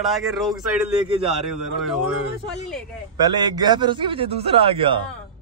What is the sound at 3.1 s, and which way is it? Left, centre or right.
A man's voice, centre.